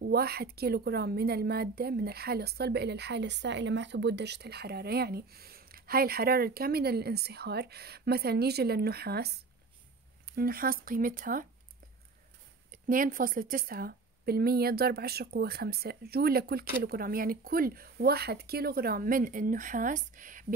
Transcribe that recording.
1 كيلوغرام من المادة من الحالة الصلبة إلى الحالة السائلة مع ثبوت درجة الحرارة. يعني هاي الحرارة الكامنة للانصهار. مثلا نيجي للنحاس، النحاس قيمتها 2.9% ضرب 10 قوة 5 جول لكل كيلوغرام، يعني كل 1 كيلوغرام من النحاس.